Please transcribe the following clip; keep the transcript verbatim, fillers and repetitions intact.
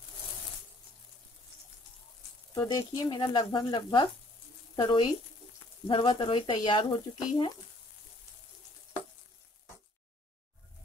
तो देखिए मेरा लगभग लगभग तरोई भरवा तरोई तैयार हो चुकी है।